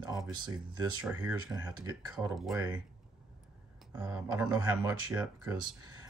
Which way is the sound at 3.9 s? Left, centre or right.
Centre.